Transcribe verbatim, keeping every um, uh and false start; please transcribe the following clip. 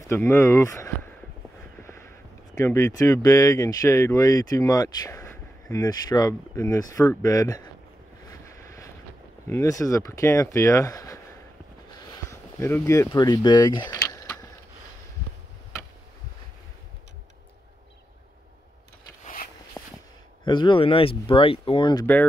To move. It's gonna be too big and shade way too much in this shrub, in this fruit bed. And this is a Picantha. It'll get pretty big. Has really nice bright orange berries.